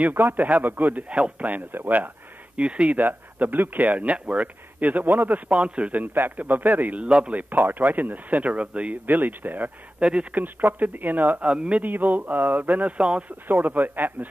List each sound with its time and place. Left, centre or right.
0.1 s speech: right
1.7 s a sound: right
2.6 s a man's voice: right
3.0 s a man's voice: right
7.4 s speech: right
9.0 s speech: right
9.9 s speech: right
10.3 s speech: right
11.4 s a man's voice: right
11.8 s speech: right
13.5 s speech: right